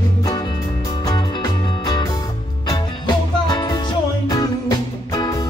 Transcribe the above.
And I hope I can join you.